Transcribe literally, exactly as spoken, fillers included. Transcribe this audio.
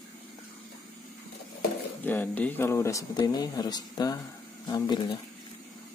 Jadi kalau udah seperti ini harus kita ambil ya.